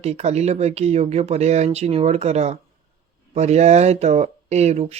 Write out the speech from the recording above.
खालीलपैकी योग्य पर्यायांची निवड करा. पर्याय आहेत ए वृक्ष.